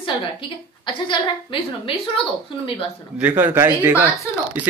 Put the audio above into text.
चल रहा है, ठीक है, अच्छा चल रहा है। मेरी सुनो, मेरी सुनो तो सुनो, मेरी बात सुनो। देखा गाइस, देखा, सुनो। इसे।